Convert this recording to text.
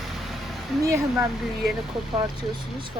Niye hemen büyüyeni kopartıyorsunuz?